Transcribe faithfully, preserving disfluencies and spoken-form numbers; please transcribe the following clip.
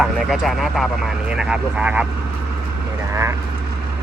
หลังเนี่ยก็จะหน้าตาประมาณนี้นะครับ ลูกค้าครับ นี่นะฮะ